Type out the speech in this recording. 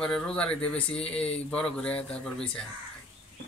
পরে রোজার ঈদে বেশি এই বড় করে তারপর বেশি।